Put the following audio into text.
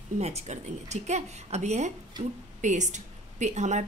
Match कर देंगे, ठीक है। अब यह है टूथपेस्ट, हमारा।